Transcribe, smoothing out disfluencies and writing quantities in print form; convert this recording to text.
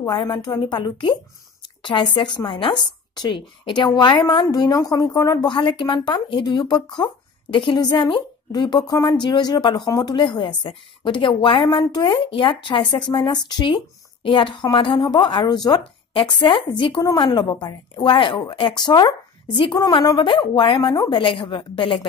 ৱাইৰ মানটো আমি পালো কি? Thrice x minus 3। এতিয়া ৱাইৰ মান 2 নং সমীকৰণত বহালে কিমান পাম? এই দুয়ো পক্ষ দেখিলো যে আমি দুয়ো পক্ষৰ মান 0 0 পালো, সমতুলে হৈ আছে। গতিকে ৱাইৰ মানটোৱে ইয়াত thrice x minus 3 ইয়াত সমাধান হ'ব, আৰু য'ত এক্সে যিকোনো মান ল'ব পাৰে, ৱাই এক্সৰ যিকোনো মানৰ বাবে ৱাইৰ মানো বেলেগ হ'ব, বেলেগ।